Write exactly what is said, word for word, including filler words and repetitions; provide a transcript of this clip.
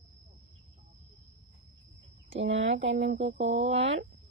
ទីណាកែមានគូគូអត់?